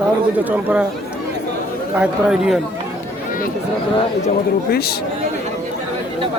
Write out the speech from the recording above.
Narayanganj Chanpara Kayetpara union, এই যে আমাদের অফিস।